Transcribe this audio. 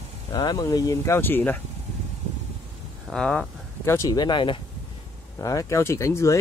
Đấy, mọi người nhìn keo chỉ này. Đó, keo chỉ bên này này. Đấy, keo chỉ cánh dưới.